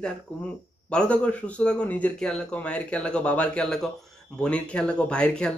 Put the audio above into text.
আর কমু। ভালো থাকো, সুস্থ থাকো, নিজের খেয়াল রাখো, মায়ের খেয়াল রাখো, বাবার খেয়াল রাখো, বোনের খেয়াল রাখো, ভাইয়ের খেয়াল।